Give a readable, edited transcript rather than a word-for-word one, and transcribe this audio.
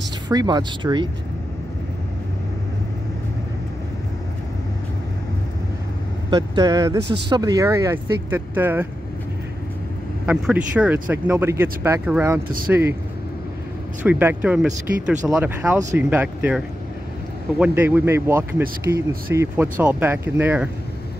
Fremont Street. But this is some of the area I think that I'm pretty sure it's like nobody gets back around to see. So we back there in Mesquite, there's a lot of housing back there. But one day we may walk Mesquite and see if what's all back in there.